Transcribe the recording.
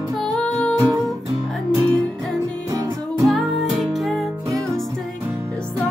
Oh, I need an ending, so why can't you stay? Just